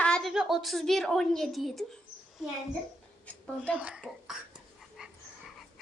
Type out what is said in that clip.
Abime 31-17 yedim. Yendim. Futbolda bok.